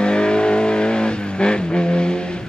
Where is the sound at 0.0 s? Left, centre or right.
Left.